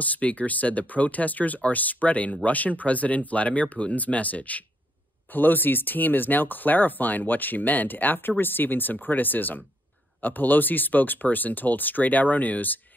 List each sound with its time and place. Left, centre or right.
0.0 s speech: left
5.3 s speech: left